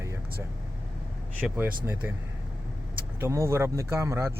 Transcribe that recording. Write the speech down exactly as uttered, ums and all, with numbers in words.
Як це ще пояснити. Тому виробникам раджу.